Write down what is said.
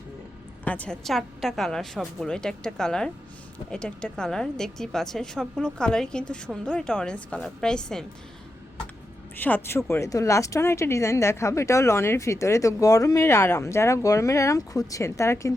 আচ্ছা, চারটা কালার সবগুলো। এটা একটা কালার, এটা একটা কালার, দেখতেই পাচ্ছেন সবগুলো কালারই কিন্তু সুন্দর। এটা orange colour, price same 700 করে। তো লাস্ট ওয়ান একটা ডিজাইন দেখাবো, এটাও লনের ভিতরে। তো গরমের আরাম, যারা গরমের আরাম খুঁজছেন তারা কিন্তু।